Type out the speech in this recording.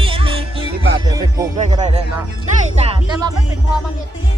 10 บาทเดี๋ยวไปปลูกได้ก็ได้เนาะ ได้จ้ะแต่ว่ามันเป็นพอมันเนี่ย